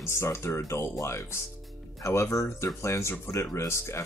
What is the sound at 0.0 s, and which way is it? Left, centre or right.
Speech, left.